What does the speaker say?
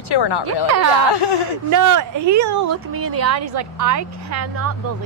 To or not really? Yeah. No, he'll look me in the eye and he's like, I cannot believe.